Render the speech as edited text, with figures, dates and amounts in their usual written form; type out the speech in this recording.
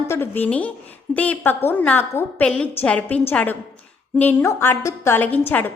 విని దీపకు నాకు పెళ్లి జరిపించాడు, నిన్ను అడ్డు తొలగించాడు.